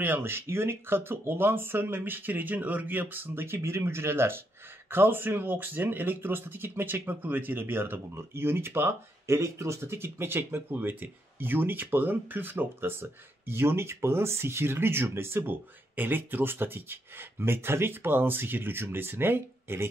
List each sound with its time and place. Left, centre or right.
0.0 s speech: right